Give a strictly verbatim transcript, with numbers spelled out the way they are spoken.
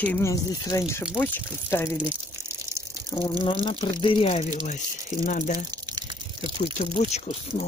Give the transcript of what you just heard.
У меня здесь раньше бочку ставили, но она продырявилась, и надо какую-то бочку снова.